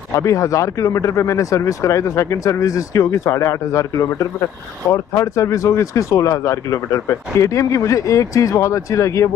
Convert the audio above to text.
अभी 1000 किलोमीटर पे मैंने सर्विस कराई, तो सेकंड सर्विस इसकी होगी 8,500 किलोमीटर पे और थर्ड सर्विस होगी इसकी 16,000 किलोमीटर पे। KTM की मुझे एक चीज़ बहुत अच्छी लगी है,